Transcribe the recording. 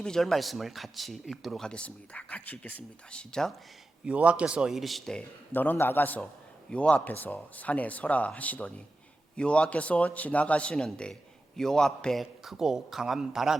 12절 말씀을 같이 읽도록 하겠습니다. 같이 읽겠습니다. 시작. 여호와께서 이르시되 너는 나가서 여호와 앞에서 산에 서라 하시더니 여호와께서 지나가시는데 여호와 앞에 크고 강한 바람이.